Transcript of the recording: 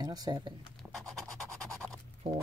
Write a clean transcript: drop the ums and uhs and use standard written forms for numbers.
And a 7. 4.